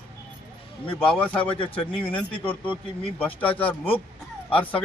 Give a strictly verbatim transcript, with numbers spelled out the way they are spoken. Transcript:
मी बाबासाहेबाच्या चरणी विनंती करतो की मी भ्रष्टाचार मुक्त आणि सगळ्या.